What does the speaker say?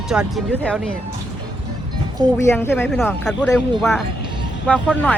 จอดกินอยู่แถวนี้ คูเวียงใช่ไหมพี่น้องคันผู้ใดหูว่าคนหน่อย